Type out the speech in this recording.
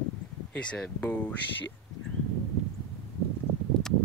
He said, bullshit.